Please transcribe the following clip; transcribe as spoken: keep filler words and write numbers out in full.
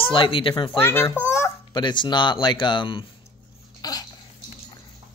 Slightly different flavor, but it's not like um.